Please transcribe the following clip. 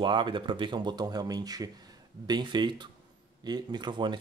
Suave, dá pra ver que é um botão realmente bem feito. E microfone.